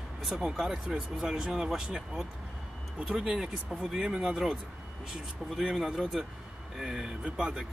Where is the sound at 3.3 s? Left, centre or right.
Centre.